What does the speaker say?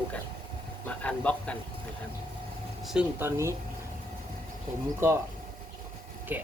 กัน มา unbox กันนะครับ ซึ่งตอนนี้ ผมก็ แกะ